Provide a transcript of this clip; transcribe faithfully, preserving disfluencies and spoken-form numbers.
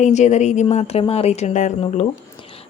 Clean ചെയ്ത രീതി മാത്രമേ മാറിയിട്ടുണ്ടായിരുന്നുള്ളൂ.